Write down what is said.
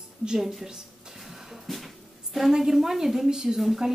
Джемперс. Страна Германия, демисезон.